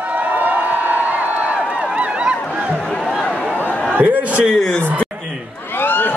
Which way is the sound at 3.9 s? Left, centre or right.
Right.